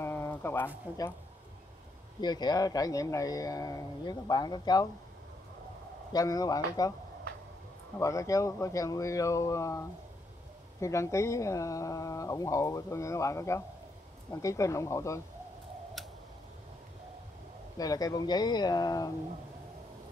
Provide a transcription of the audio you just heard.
Các bạn các cháu chia sẻ trải nghiệm này với các bạn các cháu xem nha các bạn các cháu. Các bạn các cháu có xem video xin đăng ký ủng hộ tôi nha các bạn các cháu, đăng ký kênh ủng hộ tôi. Đây là cây bông giấy.